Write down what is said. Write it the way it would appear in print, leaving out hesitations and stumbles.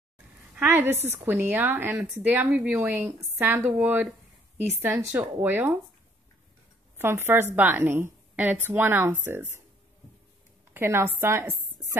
Hi, this is Quinia, and today I'm reviewing Sandalwood Essential Oil from First Botany, and it's 1 ounce. Okay, now